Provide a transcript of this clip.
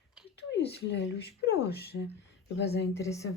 Tu jest Leluś, proszę. Chyba zainteresowany.